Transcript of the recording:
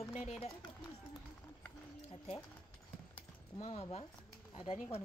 Robinet de ye dɛ, a tɛ kuma ma ban a danni kɔni.